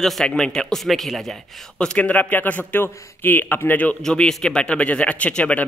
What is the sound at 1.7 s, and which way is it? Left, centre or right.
Speech, centre.